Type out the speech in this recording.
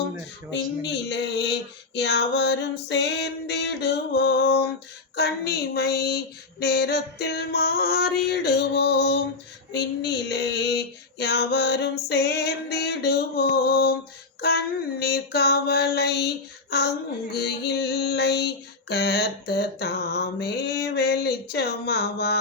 விண்ணிலே யாவரும் சேர்ந்திடுவோம். கண்ணிமை நேரத்தில் மாறிடுவோம். விண்ணிலே யாவரும் சேர்ந்திடுவோம். கண்ணீர் கவலை அங்கு இல்லை, கர்த்தர் தாமே வெளிச்சமாவார்.